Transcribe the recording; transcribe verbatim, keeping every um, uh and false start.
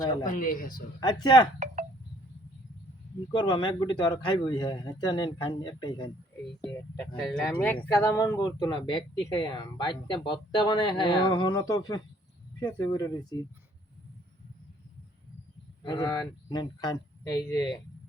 আচ্ছা, কি করবাম, এক গুটি তো আর খাইবই। হ্যাঁ, আচ্ছা নেন, খান, একটাই খান। এই যে একটা খাইলাম, আচ্ছা, ঠিক আছে। এক কাদা মন বলতো না, ব্যক্তি খাইয়াম, বাইকটা বত্তা বানায় খাইয়াম। ও হন তো ফেসে বেড়ে রয়েছি। এই যে, নেন খান। এই যে।